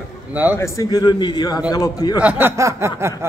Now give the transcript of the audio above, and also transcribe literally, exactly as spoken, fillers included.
No? I think you don't need. You have help here.